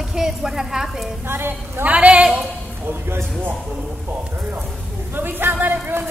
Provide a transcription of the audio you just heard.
The kids what had happened. Not it. Not it. All you guys want, but we'll talk. Hurry up. But we can't let it ruin.